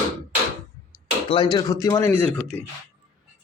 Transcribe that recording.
ক্লায়েন্টের ক্ষতি মানে নিজের ক্ষতি।